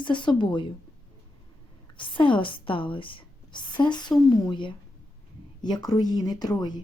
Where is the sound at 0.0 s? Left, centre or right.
Centre.